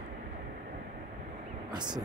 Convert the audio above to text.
Asi.